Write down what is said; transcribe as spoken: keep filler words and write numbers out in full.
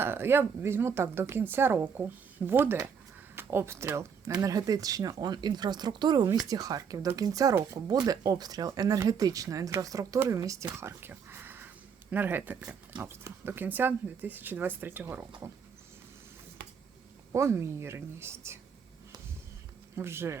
Я візьму так, до кінця року буде обстріл енергетичної он- інфраструктури у місті Харків. До кінця року буде обстріл енергетичної інфраструктури в місті Харків. Енергетики. Обстріл. До кінця дві тисячі двадцять третього року. Помірність. Вже.